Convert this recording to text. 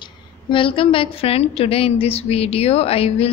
Welcome back friend. Today in this video I will